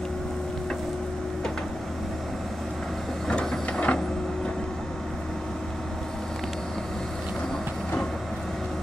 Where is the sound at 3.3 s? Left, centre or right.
Left.